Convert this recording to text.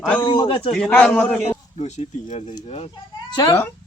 ચકરી મગજ છે. ખેતરમાં તો ડોશી પિયર જઈ છે. ચમ?